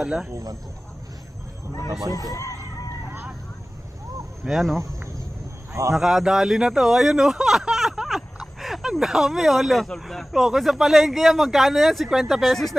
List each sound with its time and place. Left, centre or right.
0.0 s speech: centre
0.3 s speech: right
2.3 s chicken: left
4.5 s speech: centre
5.7 s a man's voice: right
5.9 s speech: centre